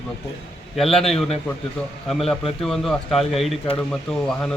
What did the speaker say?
ಬೇಕು ಎಲ್ಲನೂ ಇವ್ರನ್ನೇ ಕೊಡ್ತಿತ್ತು. ಆಮೇಲೆ ಪ್ರತಿಯೊಂದು ಆ ಸ್ಟಾಲ್ಗೆ ID card ಮತ್ತು ವಾಹನ.